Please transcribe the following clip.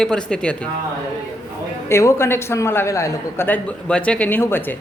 પરિસ્થિતિ હતી. એવો કનેક્શનમાં લાવેલા એ લોકો, કદાચ બચે કે નહીં બચે.